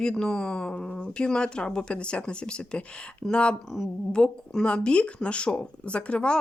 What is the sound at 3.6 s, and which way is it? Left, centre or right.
Speech, centre.